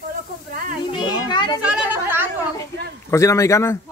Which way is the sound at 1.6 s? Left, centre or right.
Centre.